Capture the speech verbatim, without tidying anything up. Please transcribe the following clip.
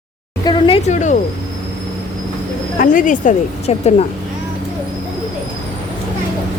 ఇక్కడ ఉన్నాయి చూడు, అన్వి తీస్తుంది చెప్తున్నా.